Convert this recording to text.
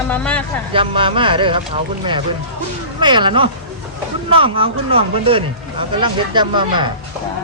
มาม่าค่ะ ยำมาม่าเด้อครับเอาคุณแม่เพิ่นคุณแม่ละเนาะคุณน้องเอาคุณน้องเพิ่นเด้อนี่เอากำลังเฮ็ดยำมาม่า